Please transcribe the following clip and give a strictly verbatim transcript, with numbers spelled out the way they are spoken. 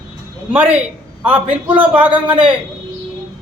మరి ఆ పిలుపులో భాగంగానే.